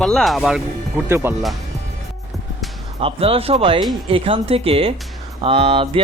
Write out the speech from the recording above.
পারলা, আবার ঘুরতেও পারলা। আপনারা সবাই এখান থেকে।